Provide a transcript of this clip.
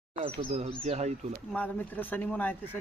असं जे आहे तुला. माझा मित्र सनी म्हणून आहे ते.